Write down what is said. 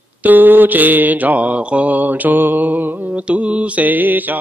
Tub tsev nrog quas ntsuag tub xev xyov.